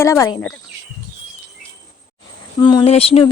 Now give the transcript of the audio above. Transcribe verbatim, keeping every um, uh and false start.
വില പറയുന്നത്. മൂന്ന് ലക്ഷം രൂപ.